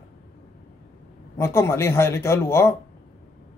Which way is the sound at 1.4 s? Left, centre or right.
Centre.